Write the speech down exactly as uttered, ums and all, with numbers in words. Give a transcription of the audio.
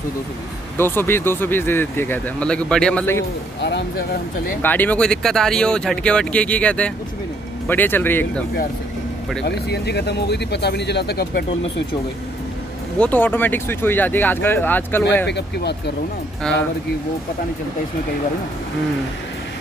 दो सौ बीस दो सौ बीस दो सौ बीस दे देती है कहते हैं, मतलब कि बढ़िया, मतलब कि आराम से अगर हम चले, गाड़ी में कोई दिक्कत आ रही हो झटके वटके की कहते हैं, कुछ भी नहीं, बढ़िया चल रही है एकदम प्यार से। बड़े अभी सीएनजी खत्म हो गई थी, पता भी नहीं चला था कब पेट्रोल में स्विच हो गई। वो तो ऑटोमेटिक स्विच हो ही जाती है आजकल। आजकल वो पिकअप की बात कर रहा हूँ ना, पावर की, वो पता नहीं चलता इसमें कई बार ना। हम्म।